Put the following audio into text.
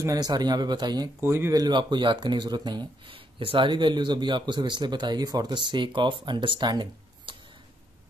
मैंने सारी यहाँ पे बताई हैं, कोई भी वैल्यू आपको याद करने की जरूरत नहीं है। ये सारी वैल्यूज अभी आपको सिर्फ इसलिए बताएगी for the sake of understanding.